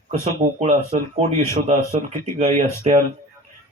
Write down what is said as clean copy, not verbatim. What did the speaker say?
कसं गोकुळ असेल, कोण यशोदा असेल, किती गायी असत्याल.